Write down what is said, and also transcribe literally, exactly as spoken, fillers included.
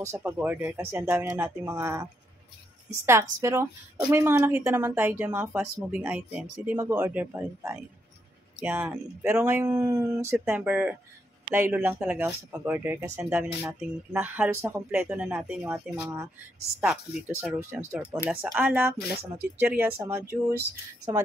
Sa pag-order kasi ang dami na nating mga stocks. Pero pag may mga nakita naman tayo dyan, mga fast-moving items, hindi mag-order pa rin tayo. Yan. Pero ngayong September, laylo lang talaga ako sa pag-order kasi ang dami na nating, na, halos na kompleto na natin yung ating mga stock dito sa Rose Jam Store. Mula sa alak, mula sa mga chichirya, sa mga juice, sa mga